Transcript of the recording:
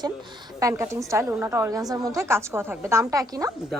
Pant cutting style, ওড়নাটা organza মধ্যে কাজ করা থাকবে। দামটা একই না?